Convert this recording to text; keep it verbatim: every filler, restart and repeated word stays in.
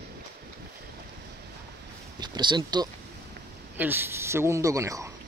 Les presento el segundo conejo.